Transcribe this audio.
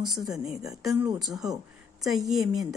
司的那个登录之后，在页面的。